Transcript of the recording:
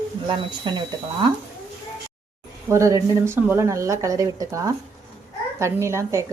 நல்லா மிக்ஸ் பண்ணி விட்டுக்கலாம். ஒரு 2 நிமிஷம் போல் நல்லா கிளறி விட்டுக்கலாம். தண்ணிலாம் தேக்க.